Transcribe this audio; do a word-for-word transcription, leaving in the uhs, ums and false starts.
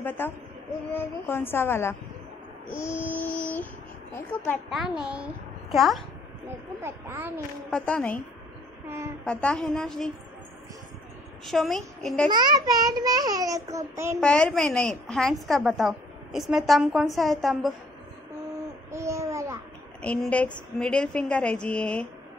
बताओ कौन सा वाला? मेरे को पता नहीं। क्या? मेरे को पता नहीं। पता नहीं? हाँ। पता है ना जी। Show me index. मैं पैर में है, देखो पैर। पैर में नहीं, हैंड्स का बताओ। इसमें थंब कौन सा है? थंब ये वाला। Index middle finger है जी ये।